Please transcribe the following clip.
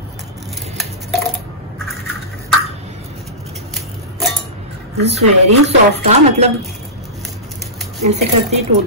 This is very soft, हाँ, मतलब ऐसे करते ही टूट।